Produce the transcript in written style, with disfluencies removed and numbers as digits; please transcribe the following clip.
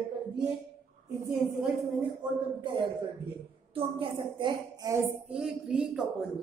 कर दिए, इनसे गाइस मैंने और कंप्यूटर ऐड कर दिए। तो हम कह सकते हैं as a tree topology.